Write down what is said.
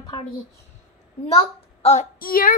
Party. Not a year.